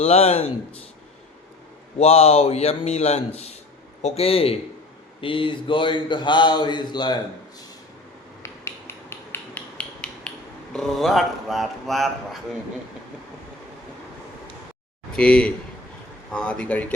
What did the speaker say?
Lunch. Wow, yummy lunch. Okay, he is going to have his lunch. Okay, ആദ്യം കഴിക്കാം.